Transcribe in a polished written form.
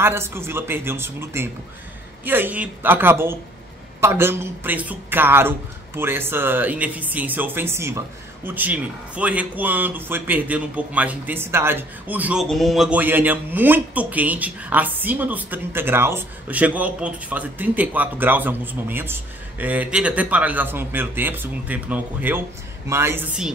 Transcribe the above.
Que o Vila perdeu no segundo tempo. E aí acabou pagando um preço caro por essa ineficiência ofensiva. O time foi recuando, foi perdendo um pouco mais de intensidade. O jogo numa Goiânia muito quente, acima dos 30 graus, chegou ao ponto de fazer 34 graus em alguns momentos. Teve até paralisação no primeiro tempo, segundo tempo não ocorreu. Mas assim,